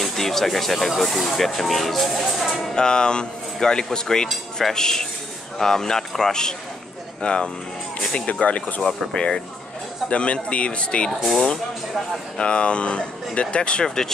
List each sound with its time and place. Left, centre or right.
0.0 s speech: centre
2.7 s speech: centre; by 8.8 s left
9.1 s speech: centre
10.0 s speech: left
12.4 s speech: left
13.8 s speech: centre